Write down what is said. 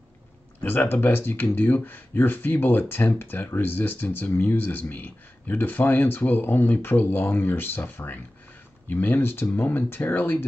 Is that the best you can do? Your feeble attempt at resistance amuses me. Your defiance will only prolong your suffering. You manage to momentarily